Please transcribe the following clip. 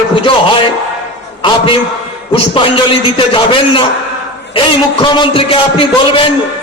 পুজো হয়, আপনি পুষ্পাঞ্জলি দিতে যাবেন না। এই মুখ্যমন্ত্রীকে আপনি বলবেন।